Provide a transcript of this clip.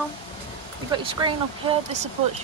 You've got your screen up here. This supports